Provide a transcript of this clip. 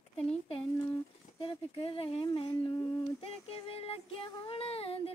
तनी तैनू तेरा फिक्र रहे मैनू, तेरा किवें लग्या होना।